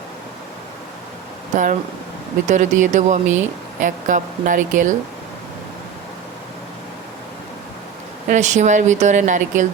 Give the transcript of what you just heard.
তার ভিতরে দিয়ে দেবো আমি 1 কাপ নারিকেল। এটা সেমাইয়ের ভিতরে নারিকেল।